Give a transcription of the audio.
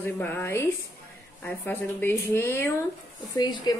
Mais. Aí fazendo um beijinho. Eu fiz o que?